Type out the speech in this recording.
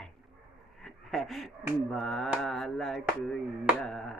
ভালা কইরা।